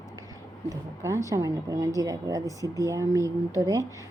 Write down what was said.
দেখউক্কা, সামান্য পরিমাণ জিরা গুঁড়া দিছি, দিয়া আমি এগুন্তরে।